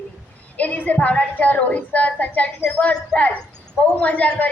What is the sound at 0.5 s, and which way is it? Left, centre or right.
A woman's voice, left.